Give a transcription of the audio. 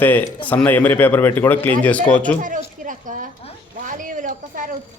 సన్న Emory paper పెట్టి కూడా క్లీన్ చేసుకోవచ్చు. ఒక్కసారి ఉతికిరక్క, వాళ్ళు ఒక్కసారి.